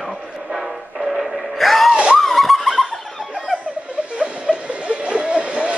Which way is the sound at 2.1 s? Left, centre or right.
Centre.